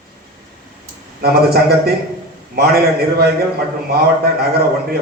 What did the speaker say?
நமது சங்கத்தின் மாநில நிர்வாகிகள் மற்றும் மாவட்ட, நகர, ஒன்றிய.